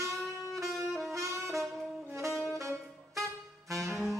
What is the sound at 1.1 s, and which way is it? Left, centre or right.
Saxophone, right.